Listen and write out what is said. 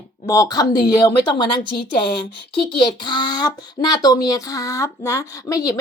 บอกคำเดียวไม่ต้องมานั่งชี้แจง ขี้เกียจครับ หน้าตัวเมียครับนะ ไม่หยิบ